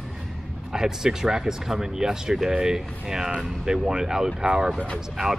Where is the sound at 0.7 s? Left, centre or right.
Centre.